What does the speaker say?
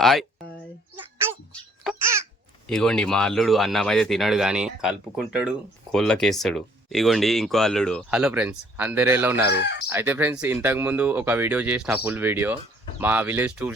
Hi. ఇగోండి మా అల్లుడు అన్నం అయితే తినడు కానీ కలుపుకుంటాడు, కోళ్ళకేస్తాడు. ఇగోండి ఇంకో అల్లుడు. హలో ఫ్రెండ్స్, అందరు ఎలా ఉన్నారు? అయితే ఫ్రెండ్స్, ఇంతకు ముందు ఒక వీడియో చేసిన, ఫుల్ వీడియో మా విలేజ్ టూర్.